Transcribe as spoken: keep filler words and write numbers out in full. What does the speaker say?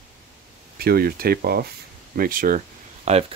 Peel your tape off. Make sure I have